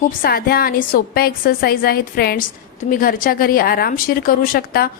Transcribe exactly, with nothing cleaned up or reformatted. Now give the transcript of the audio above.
खूप साध्या आणि सोप्या एक्सरसाइज आहेत फ्रेंड्स, तुम्ही घरच्या घरी आरामशीर करू शकता.